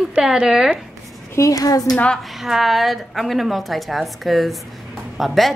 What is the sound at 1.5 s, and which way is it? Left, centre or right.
Speech, left.